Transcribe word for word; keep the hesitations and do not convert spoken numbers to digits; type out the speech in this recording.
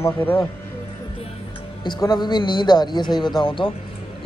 फिर इसको ना अभी भी नींद आ रही है, सही बताऊँ तो।